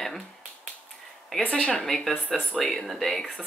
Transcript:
I guess I shouldn't make this this late in the day because